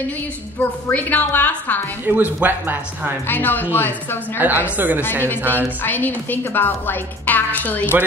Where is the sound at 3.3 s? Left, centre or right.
Left.